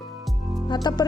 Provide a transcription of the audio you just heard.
आता परत.